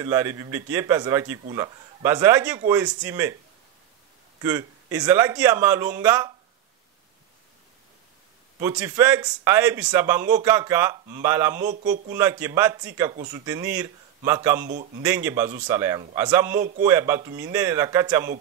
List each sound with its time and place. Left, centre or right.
0.0 s speech: centre
4.4 s speech: centre
8.5 s speech: centre
11.6 s speech: right
12.1 s speech: centre
13.1 s speech: centre
13.5 s speech: centre